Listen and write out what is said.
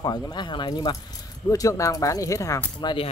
Khỏi cái mã hàng này, nhưng mà bữa trước đang bán thì hết hàng, hôm nay thì.